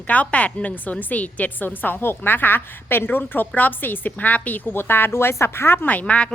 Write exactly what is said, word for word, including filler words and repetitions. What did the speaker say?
เก้า แปด หนึ่ง ศูนย์ สี่ เจ็ด ศูนย์ สอง หก นะคะ เป็นรุ่นครบรอบ สี่สิบห้า ปีคูโบต้าด้วยสภาพใหม่มาก